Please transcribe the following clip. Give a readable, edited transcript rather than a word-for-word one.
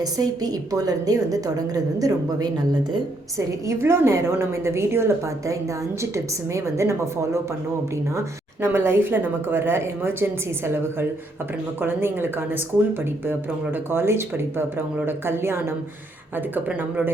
SIP இப்போலேருந்தே வந்து தொடங்குறது வந்து ரொம்பவே நல்லது. சரி, இவ்வளோ நேரம் நம்ம இந்த வீடியோவில் பார்த்த இந்த 5 டிப்ஸுமே வந்து நம்ம ஃபாலோ பண்ணோம் அப்படின்னா நம்ம லைஃப்பில் நமக்கு வர எமர்ஜென்சி செலவுகள், அப்புறம் நம்ம குழந்தைங்களுக்கான ஸ்கூல் படிப்பு, அப்புறம் அவங்களோட காலேஜ் படிப்பு, அப்புறம் அவங்களோட கல்யாணம், அதுக்கப்புறம் நம்மளோட